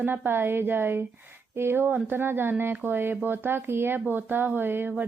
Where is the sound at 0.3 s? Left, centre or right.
Right.